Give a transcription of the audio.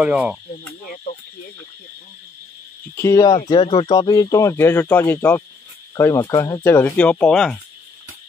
Khi ra tiền cho tôi trong tiền cho gì cho khơi mà khơi这个是地方包啊。